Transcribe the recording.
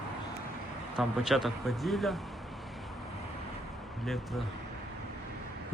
Там початок Поділля. Електро.